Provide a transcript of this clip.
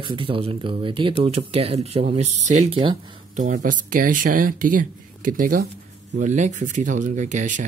50,000 के हो गए, ठीक है। तो जब हमने सेल किया तो हमारे पास कैश आया, ठीक है, कितने का, 1,50,000 का कैश आया।